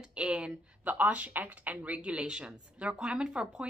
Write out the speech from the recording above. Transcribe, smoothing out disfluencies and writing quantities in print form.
In the OSH Act and regulations. The requirement for a